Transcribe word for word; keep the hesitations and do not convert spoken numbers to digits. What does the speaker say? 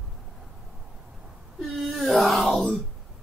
Yeah.